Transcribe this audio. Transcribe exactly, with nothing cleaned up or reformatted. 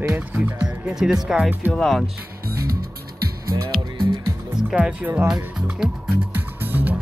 You can, you can see the Skyview Lounge. Skyview Lounge, okay.